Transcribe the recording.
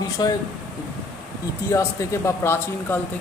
বিষয়ে ইতিহাস থেকে বা প্রাচীনকাল থেকে।